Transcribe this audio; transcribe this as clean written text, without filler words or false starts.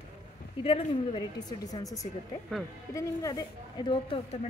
ಇದರಲ್ಲೂ ನಿಮಗೆ varieties designs ಸಿಗುತ್ತೆ. ಇದು ನಿಮ್ಗೆ ಅದೇ ಇದು ಹೋಗ್ತಾ ಹೋಗ್ತಾ.